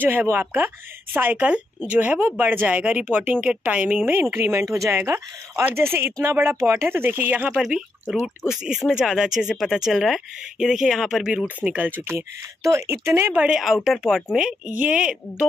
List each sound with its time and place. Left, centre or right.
0.0 s speech: right
8.1 s speech: centre
11.6 s speech: right
12.0 s speech: right
13.5 s speech: centre
14.8 s speech: centre